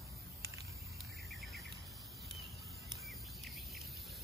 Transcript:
(no speech)